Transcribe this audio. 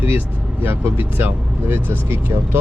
Хвіст, як обіцяв. Дивіться, скільки авто.